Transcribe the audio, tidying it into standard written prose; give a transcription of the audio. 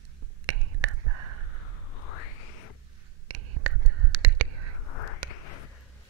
Another video.